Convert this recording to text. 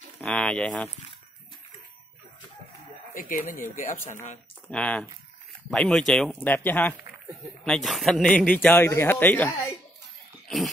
À vậy hả? Cái kia nó nhiều cái option hơn. À 70 triệu đẹp chứ ha. Nay cho thanh niên đi chơi thì hết ý rồi.